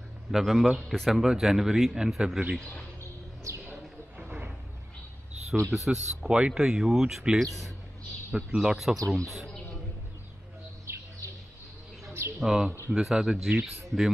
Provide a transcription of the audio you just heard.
November, December, January and February. So this is quite a huge place with lots of rooms. These are the jeeps. They